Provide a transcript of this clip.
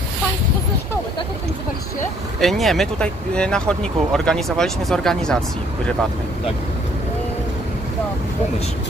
Państwo ze szkoły, tak organizowaliście? Nie, my tutaj na chodniku organizowaliśmy z organizacji prywatnej. Tak. Dobrze. Pomyśl.